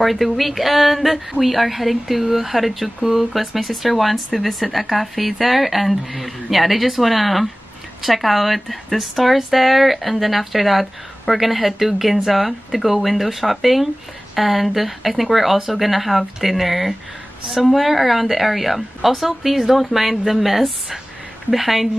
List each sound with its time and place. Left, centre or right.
0.0 s speech: centre